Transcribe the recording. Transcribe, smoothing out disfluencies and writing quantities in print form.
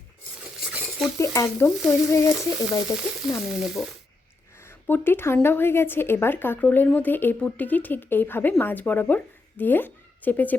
পুরটি একদম তৈরি হয়ে গেছে, এবার এটাকে নামিয়ে নেব। পুরটি ঠান্ডা হয়ে গেছে। এবার কাঁকরোলের মধ্যে এই পুরটিকে ঠিক এইভাবে মাঝ বরাবর দিয়ে চেপে চেপে।